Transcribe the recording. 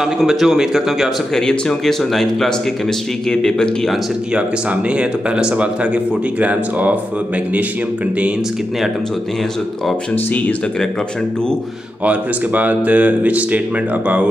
अस्सलाम बच्चों, उम्मीद करता हूँ कि आप सब खैरियत से होंगे। सो 9th class के केमिस्ट्री के पेपर की आंसर की आपके सामने है। तो पहला सवाल था कि 40 grams of magnesium contains कितने एटम्स होते हैं। So option C is the correct option 2। और फिर उसके बाद which statement about